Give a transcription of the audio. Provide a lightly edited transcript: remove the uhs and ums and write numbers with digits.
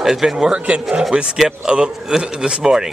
Has been working with Skip a little this morning.